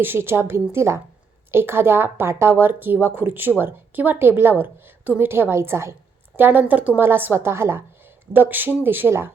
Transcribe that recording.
दिशेच्या भिंतीला एखाद्या पाटावर किंवा खुर्चीवर किंवा टेबलावर तुम्ही ठेवायचं आहे. त्यानंतर तुम्हाला स्वतःला दक्षिण दिशेला.